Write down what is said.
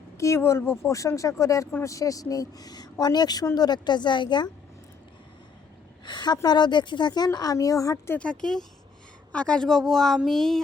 কি বলবো, প্রশংসা করে আর কোনো শেষ নেই। অনেক সুন্দর একটা জায়গা। আপনারাও দেখতে থাকেন, আমিও হাঁটতে থাকি। আকাশবাবু, আমি।